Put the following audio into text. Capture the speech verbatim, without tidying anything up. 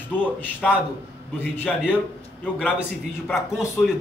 Do Estado do Rio de Janeiro, eu gravo esse vídeo para consolidar.